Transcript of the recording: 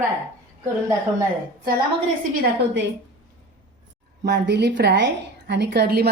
Fry करून दाखवणार आहे. चला मग रेसिपी दाखवते. मांदेली फ्राय आणि करली.